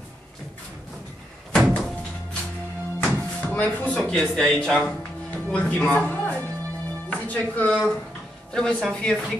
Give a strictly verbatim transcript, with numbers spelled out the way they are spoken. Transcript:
Am mai pus o chestie aici, ultima. Zice că trebuie să-mi fie frică.